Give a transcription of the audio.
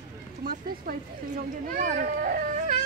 Come up this way so you don't get in the water.